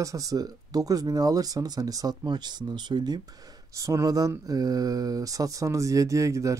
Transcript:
Kasası 9000'e alırsanız, hani satma açısından söyleyeyim. Sonradan satsanız 7'ye gider.